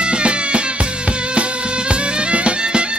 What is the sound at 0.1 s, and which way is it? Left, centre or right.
Music, right.